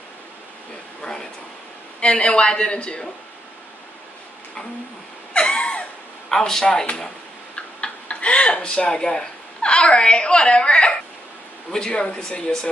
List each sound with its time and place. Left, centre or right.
2.0 s speech: left
5.3 s a sound: left
6.2 s speech: centre
7.5 s tick-tock: left
11.7 s speech: left